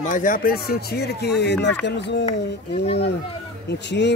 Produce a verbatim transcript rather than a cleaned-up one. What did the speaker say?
Mas é para eles sentirem que nós temos um, um, um time.